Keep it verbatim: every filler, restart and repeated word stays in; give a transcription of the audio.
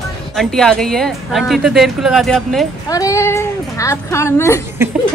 Aunty आ गई है। हाँ। आंटी तो देर को लगा दिया आपने। अरे भात खाने में।